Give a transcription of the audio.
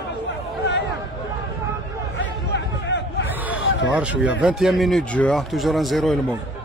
تعار شوية. 21 minutes de jeu, toujours 1-0 المهم.